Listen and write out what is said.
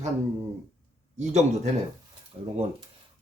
한 이 정도 되네요. 이런 건.